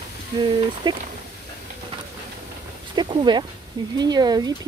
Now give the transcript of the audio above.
Le steak ouvert, 8 pieds.